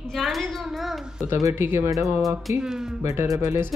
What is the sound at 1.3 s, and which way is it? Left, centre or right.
Speech, right.